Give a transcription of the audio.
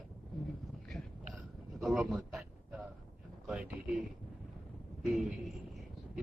Okay. แล้วก็ร่วมมือกัน ก็คอยดีที่